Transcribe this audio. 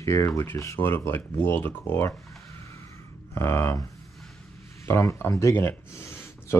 Here, which is sort of like wall decor. But I'm digging it. So.